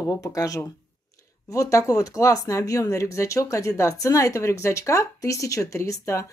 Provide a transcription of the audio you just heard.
Его покажу. Вот такой вот классный объемный рюкзачок Adidas. Цена этого рюкзачка 1300